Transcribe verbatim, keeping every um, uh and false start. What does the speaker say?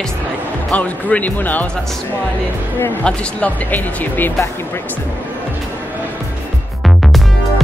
Yesterday, I was grinning, wasn't I? I was like smiling. Yeah. I just loved the energy of being back in Brixton.